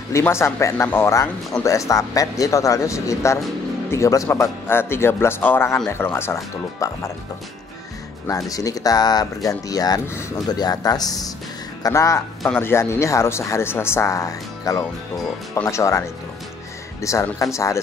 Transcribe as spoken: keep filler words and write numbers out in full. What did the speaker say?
lima sampai enam orang untuk estafet, jadi totalnya sekitar tiga belas, eh, tiga belas orangan ya kalau nggak salah tuh, lupa kemarin tuh. Nah, di sini kita bergantian untuk di atas karena pengerjaan ini harus sehari selesai. Kalau untuk pengecoran itu disarankan sehari.